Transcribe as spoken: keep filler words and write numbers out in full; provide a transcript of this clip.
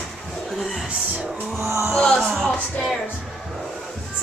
Look at this. Whoa. Oh, small stairs.